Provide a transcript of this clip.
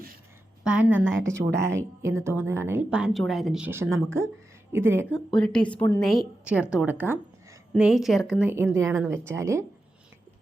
Pan നന്നായിട്ട് ചൂടായി എന്ന് തോന്നുകയാണെങ്കിൽ പാൻ ചൂടായതിന് ശേഷം നമുക്ക് ഇതിലേക്ക് ഒരു ടീസ്പൂൺ നെയ്യ് ചേർത്ത് കൊടുക്കാം. നെയ്യ് ചേർക്കുന്നത് എന്തിനാണെന്ന് വെച്ചാൽ